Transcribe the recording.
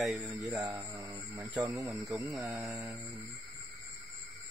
Vậy là mạng trôn của mình cũng.